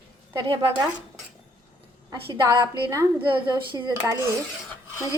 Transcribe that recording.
तर हे बघा, अशी डाळ आपली ना जवळजवळ शिजत आली आहे. म्हणजे.